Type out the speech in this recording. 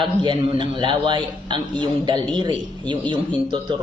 Lagyan mo ng laway ang iyong daliri, yung iyong hintuturo.